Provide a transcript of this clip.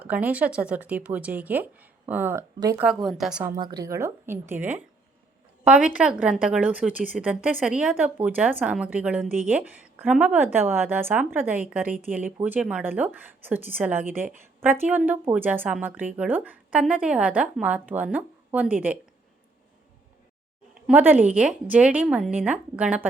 ಗಣೇಶ ಚತುರ್ಥಿ ಪೂಜೆಗೆ ಬೇಕಾಗುವಂಥ ಸಾಮಗ್ರಿಗಳು ಇಂತಿವೆ. ಪವಿತ್ರ ಗ್ರಂಥಗಳು ಸೂಚಿಸಿದಂತೆ ಸರಿಯಾದ ಪೂಜಾ ಸಾಮಗ್ರಿಗಳೊಂದಿಗೆ ಕ್ರಮಬದ್ಧವಾದ ಸಾಂಪ್ರದಾಯಿಕ ರೀತಿಯಲ್ಲಿ ಪೂಜೆ ಮಾಡಲು ಸೂಚಿಸಲಾಗಿದೆ. ಪ್ರತಿಯೊಂದು ಪೂಜಾ ಸಾಮಗ್ರಿಗಳು ತನ್ನದೇ ಆದ ಮಹತ್ವವನ್ನು ಹೊಂದಿದೆ. ಮೊದಲಿಗೆ ಜೇಡಿ ಮಣ್ಣಿನ ಗಣಪತಿ.